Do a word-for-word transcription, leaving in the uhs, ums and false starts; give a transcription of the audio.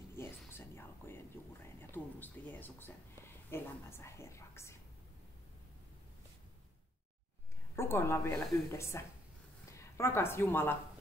Jeesuksen jalkojen juureen ja tunnusti Jeesuksen elämänsä Herraksi. Rukoillaan vielä yhdessä. Rakas Jumala,